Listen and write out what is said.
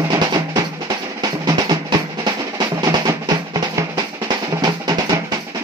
(no speech)